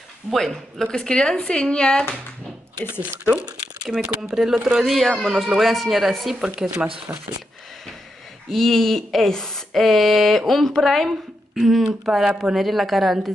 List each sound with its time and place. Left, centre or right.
0.3 s speech: centre
0.8 s speech: centre
3.4 s speech: centre
6.4 s speech: centre
7.1 s speech: right
8.5 s a woman's voice: centre